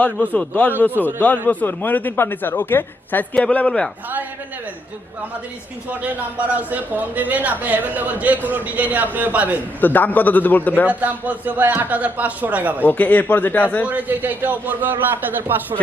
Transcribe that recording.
10 বছর, 10 বছর, 10 বছর মইনুদ্দিন ফার্নিচার। ওকে, সাইজ কি অ্যাভেলেবল ভাইয়া? হ্যাঁ, অ্যাভেলেবেল। আমাদের স্ক্রিনশটে নাম্বার আছে, ফোন দেবেন, আপনি অ্যাভেলেবেল যে কোনো ডিজাইনে আপনি পাবেন। তো দাম কত যদি বলতেন ভাইয়া? এটার দাম পড়ছে ভাই 8500 টাকা ভাই। ওকে, এরপর যেটা আছে? এরপরে যেটা, এটাও পড়বে হলো 8500।